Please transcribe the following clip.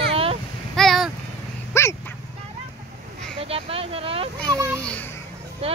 Halo. Mantap. Sudah capek, Saras?